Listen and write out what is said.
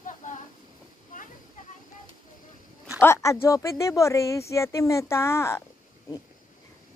Ατζόπι δεν μπορείς, γιατί μετά.